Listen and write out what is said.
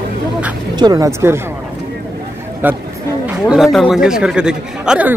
চলুন আজকের লতা মঙ্গেশকরকে দেখি। আরে আমি।